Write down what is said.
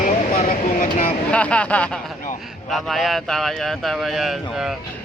Para bungad na ako. No. Tama yan, tama yan, tama yan. So,